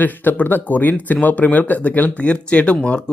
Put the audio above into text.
ഇഷ്ടപ്പെടുന്ന Korean cinema പ്രേമികൾക്ക് ഇതൊക്കെയാണ് തീർച്ചയായിട്ടും മാർക്ക്.